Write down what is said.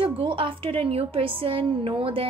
To go after a new person, know them.